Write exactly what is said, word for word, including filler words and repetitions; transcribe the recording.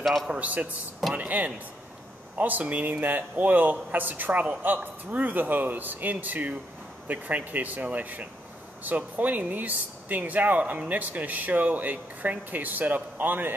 The valve cover sits on end, also meaning that oil has to travel up through the hose into the crankcase ventilation. So pointing these things out, I'm next gonna show a crankcase setup on an